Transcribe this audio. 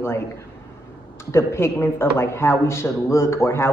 Like the pigments of like how we should look or how